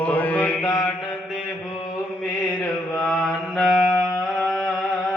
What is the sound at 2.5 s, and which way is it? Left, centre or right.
Mantra, centre.